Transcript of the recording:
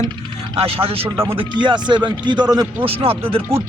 আর সাজেশনটার মধ্যে কি আছে এবং কি ধরনের প্রশ্ন আপনাদের করতে।